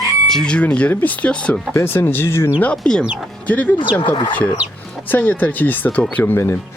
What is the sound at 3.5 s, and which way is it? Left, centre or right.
Speech, centre.